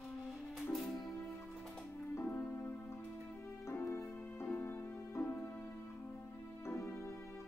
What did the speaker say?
(no speech)